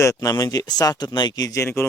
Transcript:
नाही, म्हणजे साठत नाही की जेणेकरून.